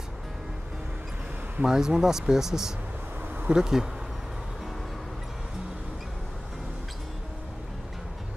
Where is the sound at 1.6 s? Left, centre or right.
Centre.